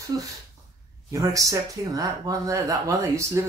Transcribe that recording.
You're accepting that one there, that one that used to live